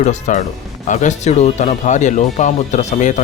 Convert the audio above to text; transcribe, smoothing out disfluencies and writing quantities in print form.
వస్తాడు. అగస్త్యుడు తన భార్య లోపాముద్ర సమేతంగా.